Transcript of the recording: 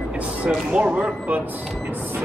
It's more work, but it's